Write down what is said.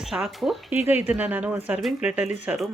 ಸಾಕು. ಈಗ ಇದನ್ನು ನಾನು ಒಂದು ಸರ್ವಿಂಗ್ ಪ್ಲೇಟಲ್ಲಿ ಸರ್ವ್.